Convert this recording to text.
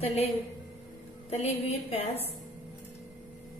तले हुए प्याज।